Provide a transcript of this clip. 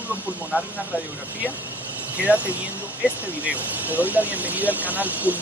Pulmonar en la radiografía? Quédate viendo este video. Te doy la bienvenida al canal.